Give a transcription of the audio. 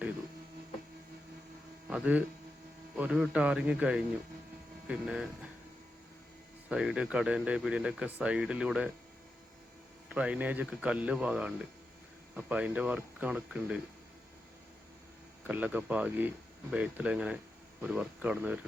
ചെയ്തു. അത് ഒരു ടാറിങ് കഴിഞ്ഞു. പിന്നെ സൈഡ് കടേന്റെ പീടിയന്റെ ഒക്കെ സൈഡിലൂടെ ഡ്രൈനേജൊക്കെ കല്ല് പാകാണ്ട്. അപ്പോൾ അതിന്റെ വർക്ക് നടക്കുന്നുണ്ട്. കല്ലൊക്കെ പാകി ബേത്തിലിങ്ങനെ ഒരു വർക്ക് നടന്നു വരുന്നുണ്ട്.